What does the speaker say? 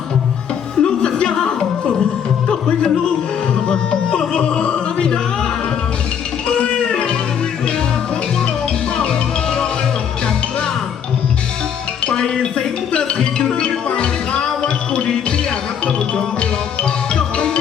ลูกสัญญา กลับไปเถอะลูก พระบิดา วิญญาณของพระองค์ก็ลอยออกจากร่าง ไปสิงสถิตอยู่ที่ป่าช้าวัดกุฎีเตี้ยครับท่านผู้ชมที่เรา กลับไป